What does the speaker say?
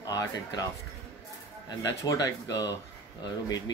Art and craft, and that's what I made me.